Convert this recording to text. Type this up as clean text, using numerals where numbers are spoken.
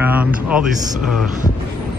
Around all these.